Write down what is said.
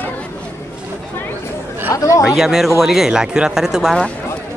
भैया मेरे को बोली हिला क्यों रहा था रे तू बार बार।